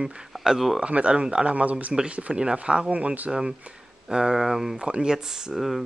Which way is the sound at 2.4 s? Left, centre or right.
Right.